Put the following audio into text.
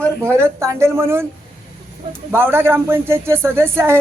भरत तांडेल म्हणून बावडा ग्रामपंचायतचे सदस्य आहेत.